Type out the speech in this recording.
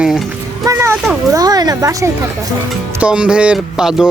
মানে অত ঘোরা হয় না, বাসায় থাকা হয়। স্তম্ভের পাদ।